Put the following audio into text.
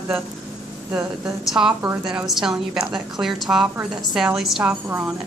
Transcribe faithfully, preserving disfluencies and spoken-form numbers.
The, the, the topper that I was telling you about, that clear topper, that Sally's topper on it.